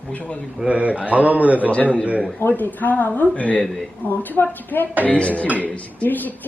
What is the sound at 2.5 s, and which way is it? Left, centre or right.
Speech, left.